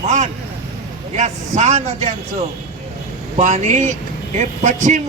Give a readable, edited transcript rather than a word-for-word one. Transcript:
मान या सहा नद्यांचं पाणी हे पश्चिम.